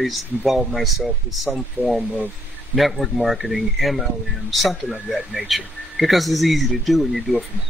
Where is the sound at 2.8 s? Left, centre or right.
Centre.